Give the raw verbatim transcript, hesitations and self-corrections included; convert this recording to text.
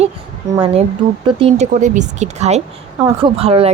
মানে দুটো তিনটে করে বিস্কিট খাই, আমার খুব ভালো লাগে।